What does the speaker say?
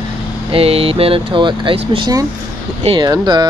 A Manitowoc ice machine, and